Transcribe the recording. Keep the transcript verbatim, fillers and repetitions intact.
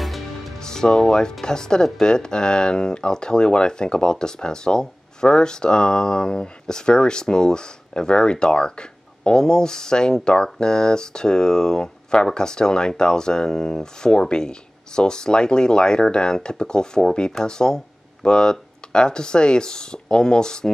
So I've tested a bit and I'll tell you what I think about this pencil. First, um, it's very smooth and very dark. Almost same darkness to Faber-Castell nine thousand four B. So slightly lighter than typical four B pencil, but I have to say it's almost